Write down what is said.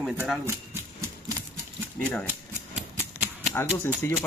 Comentar algo. Mira, ve. Algo sencillo.